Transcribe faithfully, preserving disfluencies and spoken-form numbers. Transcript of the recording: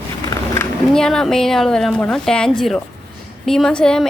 ഇനിയാണ് മെയിൻ ആൾ വരാൻ പോണ ടാൻജിറോ. Demon slayer.